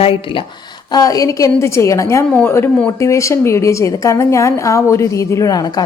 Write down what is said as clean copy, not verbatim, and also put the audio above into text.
ഉണ്ടായിട്ടില്ല. എനിക്ക് എന്ത് ചെയ്യണം? ഞാൻ ഒരു മോട്ടിവേഷൻ വീഡിയോ ചെയ്ത്, കാരണം ഞാൻ ആ ഒരു രീതിയിലൂടെയാണ്.